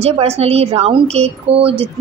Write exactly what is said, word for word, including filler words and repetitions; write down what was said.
मुझे personally round cake को जितना।